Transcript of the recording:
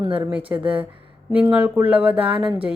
നിർമ്മിച്ചത്. നിങ്ങൾക്കുള്ളവ ദാനം.